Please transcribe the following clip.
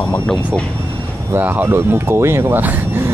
Họ mặc đồng phục và họ đội mũ cối nha các bạn.